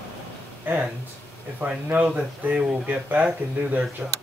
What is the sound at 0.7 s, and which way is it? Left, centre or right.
Speech, right.